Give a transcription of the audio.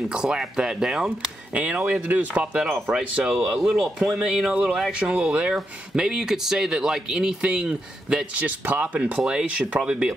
Clap that down, and all we have to do is pop that off, right? So a little appointment, you know, a little action, a little there. Maybe you could say that like anything that's just pop and play should probably be a